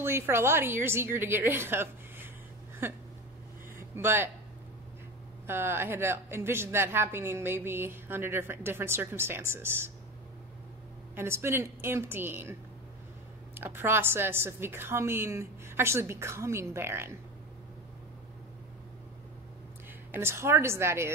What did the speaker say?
For a lot of years eager to get rid of. But I had envisioned that happening maybe under different circumstances. And it's been an emptying, a process of actually becoming barren. And as hard as that